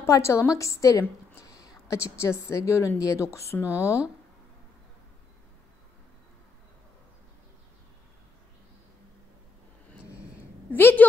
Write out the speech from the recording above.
Parçalamak isterim açıkçası, görün diye dokusunu. Video.